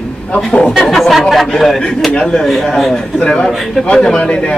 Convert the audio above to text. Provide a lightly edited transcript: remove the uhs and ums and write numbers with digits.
โอ้โห นี้เลย อย่างนั้นเลยนะฮะแสดงว่าก็จะมาในแนว